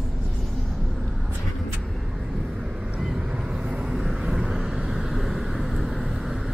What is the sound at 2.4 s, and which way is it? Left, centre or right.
Vehicle, centre.